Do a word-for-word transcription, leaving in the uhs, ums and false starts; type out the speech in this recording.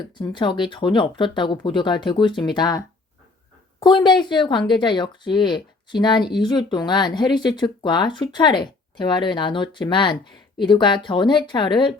진척이 전혀 없었다고 보도가 되고 있습니다. 코인베이스 관계자 역시 지난 이 주 동안 해리스 측과 수차례 대화를 나눴지만 이들과 견해차를